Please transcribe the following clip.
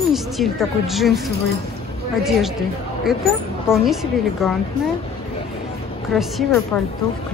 Не стиль такой джинсовой одежды. Это вполне себе элегантное, красивое пальто.